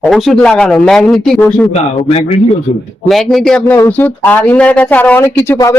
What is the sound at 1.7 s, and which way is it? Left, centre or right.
Speech, left.